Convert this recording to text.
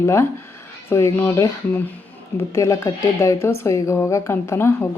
So ಈಗ ನೋಡ್ರಿ, ಬುತ್ತಿ ಎಲ್ಲ ಕಟ್ಟಿದ್ದಾಯಿತು. ಸೊ ಈಗ ಹೋಗಕ್ಕಂತನ.